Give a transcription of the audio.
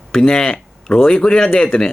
പിന്നെ റോയ് കുര്യൻ അദ്ദേഹത്തിന്